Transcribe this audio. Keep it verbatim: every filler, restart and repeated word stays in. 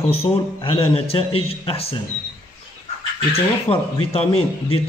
الحصول على نتائج أحسن. يتوفر فيتامين دي.